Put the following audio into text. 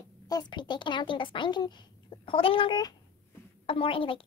It's pretty thick, and I don't think the spine can hold any longer of more any like.